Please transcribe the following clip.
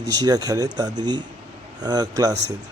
বিদেশিরা খেলে তাদেরই ক্লাসের।